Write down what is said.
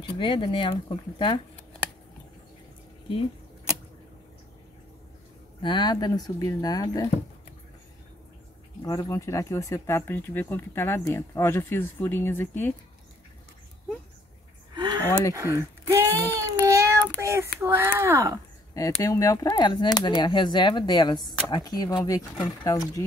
Gente vê, Daniela, como que tá? Aqui. Nada, não subiu nada. Agora vamos tirar aqui o acetato pra gente ver como que tá lá dentro. Ó, já fiz os furinhos aqui. Olha aqui. Tem mel, pessoal! É, tem o mel pra elas, né, Daniela? A reserva delas. Aqui, vamos ver aqui como que tá os dias.